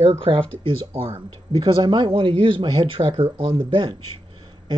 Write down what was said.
Aircraft is armed, because I might want to use my HeadTracker on the bench.